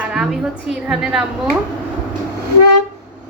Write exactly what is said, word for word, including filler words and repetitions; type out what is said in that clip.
আর আমি হচ্ছি ইরহানের আম্মু।